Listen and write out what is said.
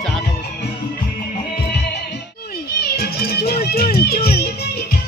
চা খাবো। চুল চুল চুল।